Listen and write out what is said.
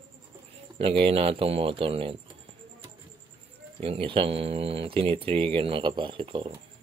Lagay na itong motor nito. Yung isang tinitrigger ng capacitor.